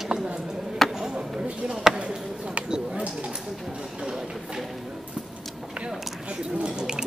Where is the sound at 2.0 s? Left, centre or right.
Right.